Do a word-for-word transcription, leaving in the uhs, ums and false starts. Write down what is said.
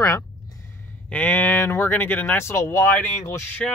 Around. And we're gonna get a nice little wide angle shot.